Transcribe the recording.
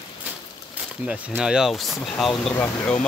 نعس هنايا والصبحه ونضربها في العومه.